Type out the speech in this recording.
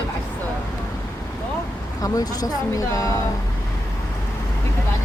맛있어요. 감을 주셨습니다. 이렇게 많이.